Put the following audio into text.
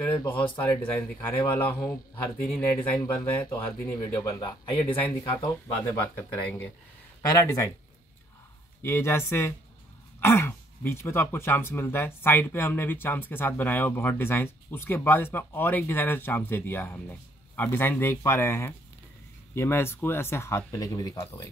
बहुत सारे डिज़ाइन दिखाने वाला हूँ, हर दिन ही नए डिज़ाइन बन रहे हैं तो हर दिन ही वीडियो बन रहा। आइए डिज़ाइन दिखाता हूँ, बाद में बात करते रहेंगे। पहला डिज़ाइन ये जैसे बीच में तो आपको चार्म्स मिलता है, साइड पे हमने भी चार्म्स के साथ बनाया हुआ बहुत डिज़ाइन। उसके बाद इसमें और एक डिज़ाइनर चार्म्स दे दिया है हमने। आप डिज़ाइन देख पा रहे हैं। ये मैं इसको ऐसे हाथ पे लेके भी दिखाता हूँ।